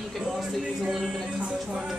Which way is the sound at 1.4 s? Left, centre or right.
Centre.